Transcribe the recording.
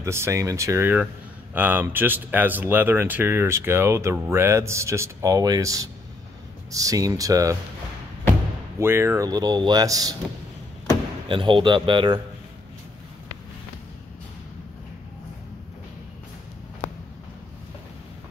The same interior. Just as leather interiors go, the reds just always seem to wear a little less and hold up better.